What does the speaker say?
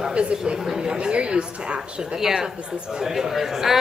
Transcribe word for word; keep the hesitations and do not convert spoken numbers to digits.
Physically for you? I mean, you're used to action, but Yeah. how tough has this been?